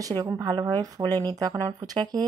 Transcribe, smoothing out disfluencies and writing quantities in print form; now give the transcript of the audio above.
সেরকম ভালোভাবে ফোলেনি। তো এখন আমার ফুচকা খেয়ে।